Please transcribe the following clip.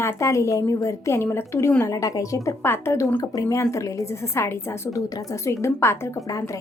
आता आलेली आहे मी वरती आणि मला तुरी उन्हाला टाकायची आहे. तर पातळ दोन कपडे मी अंतरलेले, जसं साडीचा असो, धोत्राचा असो, एकदम पातळ कपडा अंतरायचा.